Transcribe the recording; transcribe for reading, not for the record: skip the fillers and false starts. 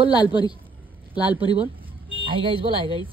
बोल लालपरी, लालपरी बोल. Hi guys बोल, हाय गाईज.